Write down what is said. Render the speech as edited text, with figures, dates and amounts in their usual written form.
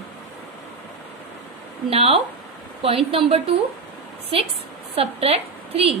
Now point number 2, 6 subtract 3.